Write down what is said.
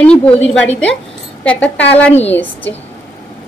বৌদির বাড়িতে, তো একটা তালা নিয়ে এসছে।